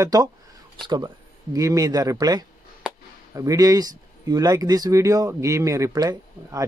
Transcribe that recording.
तो उसका give me the reply. Video is you like this video, give me reply.